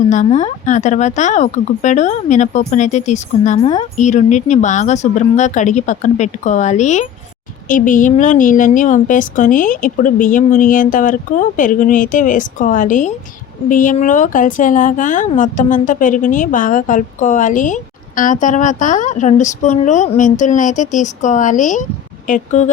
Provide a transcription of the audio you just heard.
తీసుకుందాము. ఆ తర్వాత ఒక గుప్పెడు మినపప్పునైతే తీసుకుందాము. ఈ రెండింటిని బాగా శుభ్రంగా కడిగి పక్కన పెట్టుకోవాలి. ఈ బియ్యంలో నీళ్ళన్నీ వంపేసుకొని ఇప్పుడు బియ్యం మునిగేంత వరకు పెరుగుని అయితే వేసుకోవాలి. బియ్యంలో కలిసేలాగా మొత్తం అంతా పెరుగుని బాగా కలుపుకోవాలి. ఆ తర్వాత 2 స్పూన్లు మెంతులను అయితే తీసుకోవాలి. ఎక్కువగా.